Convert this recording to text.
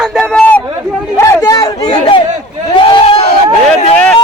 দে দে।